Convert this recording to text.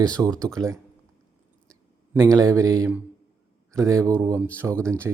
സുഹൃത്തുക്കളെ, നിങ്ങളേവരെയും ഹൃദയപൂർവ്വം സ്വാഗതം.